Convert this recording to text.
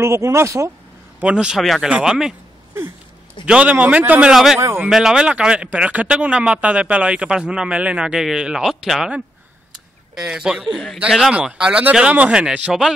Peludo con un oso, pues no sabía que lavarme. Yo de momento me lavé la cabeza, pero es que tengo una mata de pelo ahí que parece una melena que la hostia, galán. Pues, quedamos en eso, ¿vale?